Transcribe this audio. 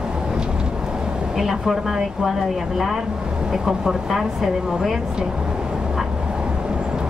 En la forma adecuada de hablar, de comportarse, de moverse.